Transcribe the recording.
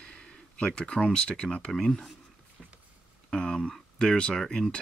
Like the chrome sticking up, I mean. There's our